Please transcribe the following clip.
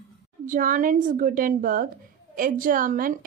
Johannes Gutenberg, a German